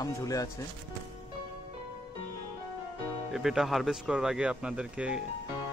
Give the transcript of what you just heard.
আম ঝুলে আছে। পেঁপেটা হারভেস্ট করার আগে আপনাদেরকে